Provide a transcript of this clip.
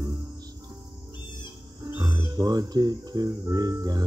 I wanted to ring out.